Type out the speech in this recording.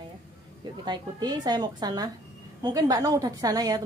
Yuk kita ikuti, saya mau ke sana. Mungkin Mbak Nong udah di sana ya.